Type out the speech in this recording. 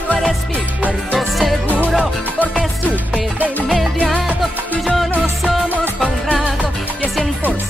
Tú eres mi puerto seguro, porque supe de inmediato, tú y yo no somos pa' un rato, y es 100%